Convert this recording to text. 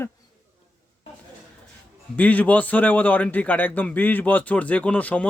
20 বছরের warranty card, একদম 20 বছর, যে কোনো সময়।